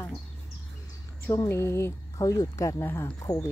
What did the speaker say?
ช่วงนี้เขาหยุดกันนะคะโควิด